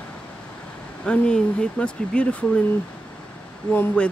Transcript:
I mean, it must be beautiful in warm weather.